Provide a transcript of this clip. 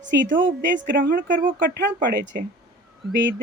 સીધો ઉપદેશ ગ્રહણ કરવો કઠણ પડે છે. વેદ.